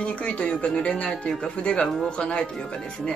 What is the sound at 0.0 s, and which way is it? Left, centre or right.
Speech, left.